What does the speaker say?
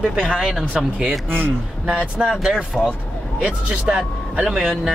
Behind ang some kids. Na it's not their fault. It's just that, alam mo yun, na.